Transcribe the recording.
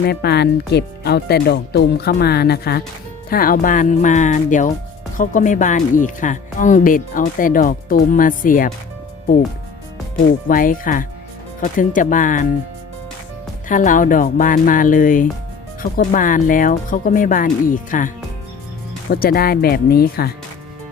แม่ปานเก็บเอาแต่ดอกตูมเข้ามานะคะ ถ้าเอาบานมาเดี๋ยวเขาก็ไม่บานอีกค่ะ ต้องเด็ดเอาแต่ดอกตูมมาเสียบปลูกไว้ค่ะ เขาถึงจะบาน ถ้าเราเอาดอกบานมาเลย เขาก็บานแล้วเขาก็ไม่บานอีกค่ะ ก็จะได้แบบนี้ค่ะ